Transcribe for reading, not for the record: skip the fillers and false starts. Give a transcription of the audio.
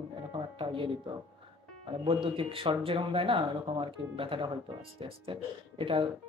এরকম একটা ইয়ে দিত, মানে বৈদ্যুতিক শর্ট যেরকম দেয় না, এরকম আর কি ব্যথাটা হয়তো আস্তে আস্তে। এটা।